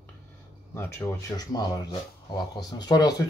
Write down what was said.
Znači, ovo ću još malo još da ovako ostavim. U stvari ostavit